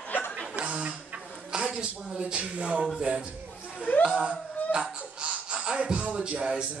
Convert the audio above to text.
I just want to let you know that I apologize.